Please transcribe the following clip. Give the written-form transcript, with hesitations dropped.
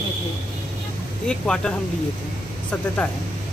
एक क्वार्टर हम लिए थे, सत्यता है।